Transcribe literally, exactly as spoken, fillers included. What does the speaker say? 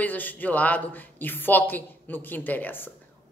Coisas de lado e foquem no que interessa.